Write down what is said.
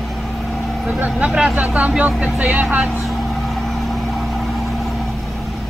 Dobra, naprawdę, całą wioskę przejechać.